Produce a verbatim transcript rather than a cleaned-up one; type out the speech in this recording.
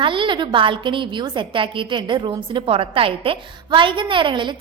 നല്ലൊരു balcony view set ആക്കിയിട്ടുണ്ട് റൂംസിന് പുറത്തായിട്ട്. വൈകുന്നേരങ്ങളിൽ.